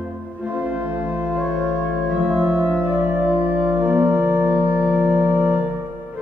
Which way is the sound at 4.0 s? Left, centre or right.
Right.